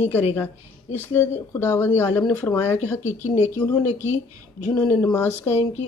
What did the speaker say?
करेगा। इसलिए खुदावंद आलम ने फरमाया कि हकीकी नेकी उन्होंने की जिन्होंने नमाज कायम की।